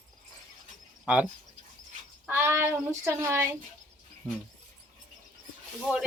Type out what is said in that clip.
আর? আর অনুষ্ঠান হয়। হুম। ভোরে।